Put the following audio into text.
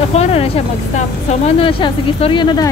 Ako na siya mag-stop. So, mao na siya. Sige, storya na dahil.